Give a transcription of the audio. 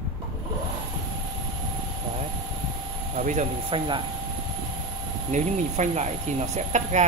Đấy. Và bây giờ mình phanh lại. Nếu như mình phanh lại thì nó sẽ cắt ga.